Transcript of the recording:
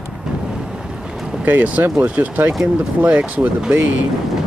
Okay, as simple as just taking the flex with the bead.